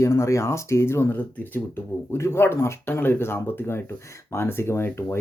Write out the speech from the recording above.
ചെയ്യണമെന്നറിയാം. ആ സ്റ്റേജിൽ വന്നിട്ട് തിരിച്ച് വിട്ടു പോകും. ഒരുപാട് നഷ്ടങ്ങൾ അവർക്ക് സാമ്പത്തികമായിട്ടും മാനസികമായിട്ടും.